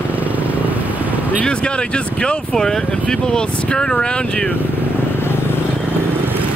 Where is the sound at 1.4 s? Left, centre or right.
Centre.